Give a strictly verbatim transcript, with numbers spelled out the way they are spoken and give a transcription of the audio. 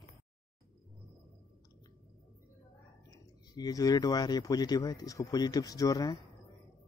ये जो red wire है ये पॉजिटिव है, तो इसको पॉजिटिव से जोड़ रहे हैं।